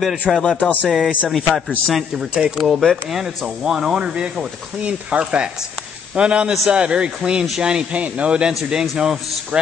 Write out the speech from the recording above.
Bit of tread left, I'll say 75%, give or take a little bit, and it's a one-owner vehicle with a clean Carfax. Going down this side, very clean, shiny paint, no dents or dings, no scratches.